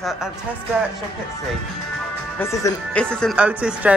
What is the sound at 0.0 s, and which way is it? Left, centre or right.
Speech, centre.